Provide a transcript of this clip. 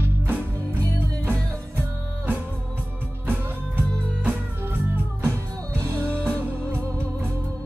You will know. You'll know.